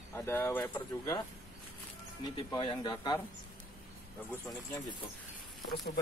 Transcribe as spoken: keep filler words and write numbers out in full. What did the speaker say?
Ada wiper juga. Ini tipe yang Dakar. Bagus unitnya gitu. Terus.